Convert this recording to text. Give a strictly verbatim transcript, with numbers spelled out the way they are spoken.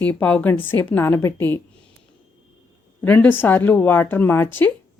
పావు గంట సేపు నానబెట్టి రెండు సార్లు వాటర్ మార్చి.